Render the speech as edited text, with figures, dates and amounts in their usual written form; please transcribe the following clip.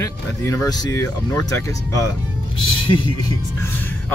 At the University of North Texas. Jeez.